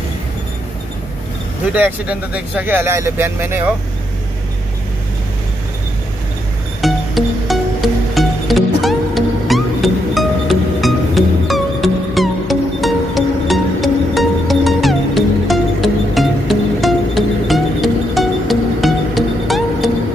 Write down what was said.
दुईटा एक्सिडेन्ट त देखिसकिहाल्यो, अहिले बिहान बिहानै हो।